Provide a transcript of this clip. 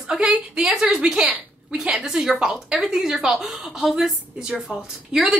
Okay, the answer is we can't. We can't. This is your fault. Everything is your fault. All this is your fault. You're the